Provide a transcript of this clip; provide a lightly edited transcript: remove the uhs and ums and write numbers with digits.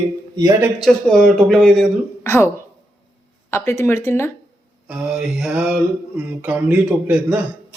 या टाईपच्याच टोपल्या पाहिजे का तुला? हो, आपल्या इथे मिळतील ना? ह्या कांबळी टोपल्या आहेत ना?